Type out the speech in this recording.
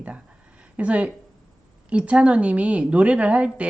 그래서 이찬호 님이 노래를 할 때.